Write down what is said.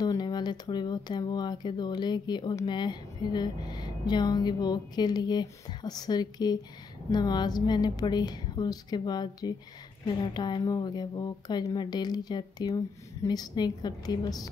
धोने वाले थोड़े बहुत हैं, वो आके धो लेगी और मैं फिर जाऊंगी वॉक के लिए। असर की नमाज़ मैंने पढ़ी और उसके बाद जी मेरा टाइम हो गया वॉक का। मैं डेली जाती हूँ, मिस नहीं करती बस।